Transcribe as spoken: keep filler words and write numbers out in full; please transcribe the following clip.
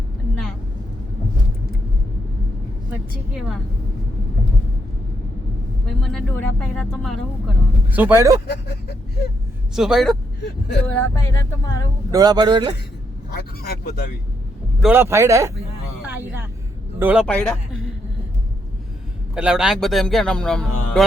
ના, પછી કેવા ભાઈ, મને ડોરા પાયરા તો મારે શું કરવાનું? શું પાડ્યું? શું પાડ્યું? ડોરા પાયરા તો મારે શું? ડોળા પાડ્યું એટલે? આંખ આંખ બતાવી. ડોળા ફાયડા હે? પાયરા. ડોળા પાયડા એટલે આપણે આંખ બધા એમ કે આમ આમ ડોળા.